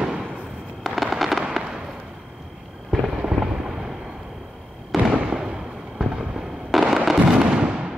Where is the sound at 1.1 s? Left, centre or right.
Centre.